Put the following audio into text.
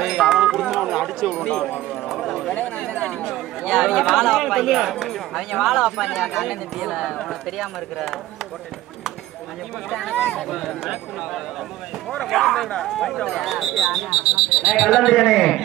அவனை கொடுத்து அடிச்சு விடுவான். அவங்க வாழ வைப்பாங்க, அவங்க வாழ வைப்பாங்க. அந்த அண்ணன் தம்பியில உனக்கு தெரியாம இருக்கிற. கல்லந்திரியனே.